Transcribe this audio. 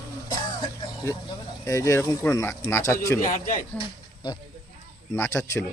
এই যে এরকম করে নাচাচ্ছিল, নাচাচ্ছিল।